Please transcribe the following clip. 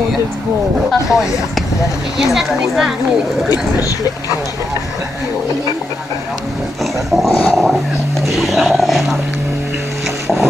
Det var Jag sätter mig så här. Jobbigt med släkt.